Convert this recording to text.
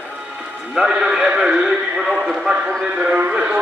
Nigel Ebbe, Levi van Ochten, Max van Linden, Wissel.